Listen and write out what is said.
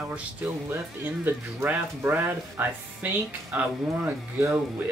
Still left in the draft, Brad. I think I want to go